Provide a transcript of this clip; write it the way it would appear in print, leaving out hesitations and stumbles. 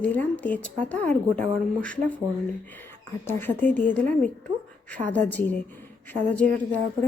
দিলাম তেজপাতা আর গোটা গরম মশলা ফোড়নে, আর তার সাথেই দিয়ে দিলাম একটু সাদা জিরে। সাদা জিরেটা দেওয়ার পরে।